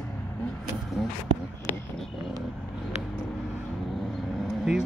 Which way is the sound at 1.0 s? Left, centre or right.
Centre.